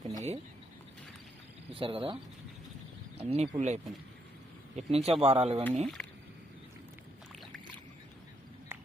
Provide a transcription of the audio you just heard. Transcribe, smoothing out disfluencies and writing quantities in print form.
అయిపోయినాయి. చూసారు కదా, అన్నీ ఫుల్ అయిపోయినాయి. ఇటు నుంచే బారాలు ఇవన్నీ.